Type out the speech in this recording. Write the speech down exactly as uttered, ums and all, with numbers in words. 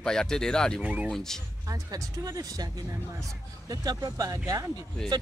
Yatereera, ali bulungi. Anti kati tubadde tukyagenda mu maaso, Doctor Proper agambye. Eh.